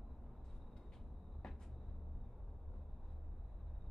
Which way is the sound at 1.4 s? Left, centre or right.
Centre.